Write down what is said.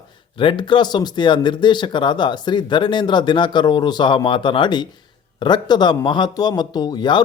Red cross ಸಂಸ್ಥೆಯ ನಿರ್ದೇಶಕರಾದ ಶ್ರೀ ಧರಣೇಂದ್ರ ದಿನಾಕರ್ ಅವರು ಸಹ ಮಾತನಾಡಿ, ರಕ್ತದ ಮಹತ್ವ ಮತ್ತು ಯಾರು.